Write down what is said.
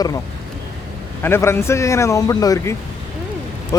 പറഞ്ഞോ? എന്റെ ഫ്രണ്ട്സൊക്കെ എങ്ങനെ നോമ്പുണ്ടോ അവർക്ക്?